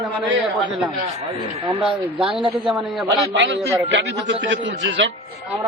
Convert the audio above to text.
মানে ইয়ে করছিলাম, আমরা জানি না কি যে মানে ইয়ে করে। গাড়ির ভিতর থেকে তুলছি সব। আমরা।